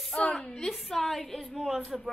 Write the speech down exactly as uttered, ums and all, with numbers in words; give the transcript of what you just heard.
Um, this side is more of the.